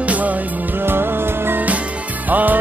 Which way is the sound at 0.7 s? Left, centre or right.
Right.